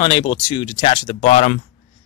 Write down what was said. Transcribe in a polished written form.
Unable to detach at the bottom.